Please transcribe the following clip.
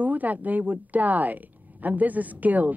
That they would die, and this is guilt.